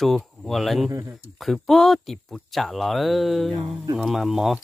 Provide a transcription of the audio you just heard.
Su uas lawv qhwv puag tim puv tsam los no mas mov.